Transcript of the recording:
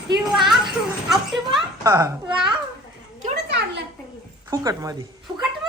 वा आपटे बा. हा. वा, केवढं आणलं? फुकट मध्ये. फुकट.